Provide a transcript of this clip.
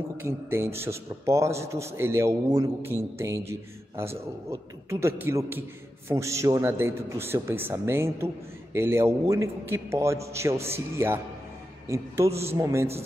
Que entende os seus propósitos, ele é o único que entende tudo aquilo que funciona dentro do seu pensamento, ele é o único que pode te auxiliar em todos os momentos.